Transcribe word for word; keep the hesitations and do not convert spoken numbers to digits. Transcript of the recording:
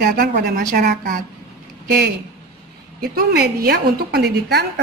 Kesehatan kepada masyarakat. Oke, itu media untuk pendidikan.